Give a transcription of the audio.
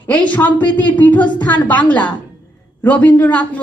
এই সম্প্রীতির পীঠস্থান বাংলা। রবীন্দ্রনাথ।